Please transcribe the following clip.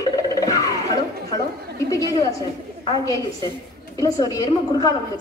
Hello hello, இப்போ கேட்குதா sir? ஆ கேட்குது சார். இல்லை சார், எருமை குறுக்கால வந்துருச்சு.